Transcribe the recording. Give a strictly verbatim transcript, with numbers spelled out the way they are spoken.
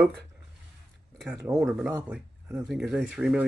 Got an older Monopoly. I don't think there's any three million.